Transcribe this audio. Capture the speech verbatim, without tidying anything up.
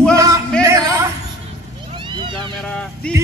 Dua merah. Tiga merah.